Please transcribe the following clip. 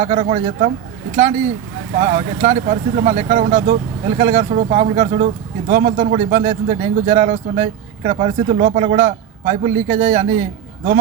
సహకారం కూడా చేస్తాం. ఇట్లాంటి పరిస్థితులు మళ్ళీ ఎక్కడ ఉండద్దు. ఎలుకలు కరుసుడు, పాములు కరుసుడు, ఈ దోమలతో కూడా ఇబ్బంది అవుతుంది. డెంగ్యూ జ్వరాలు వస్తున్నాయి. ఇక్కడ పరిస్థితులు లోపల కూడా పైపులు లీకేజ్ అయ్యి అన్ని దోమ.